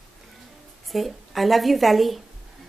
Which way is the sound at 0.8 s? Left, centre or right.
Centre.